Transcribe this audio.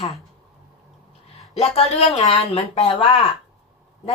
และก็เรื่องงานมันแปลว่า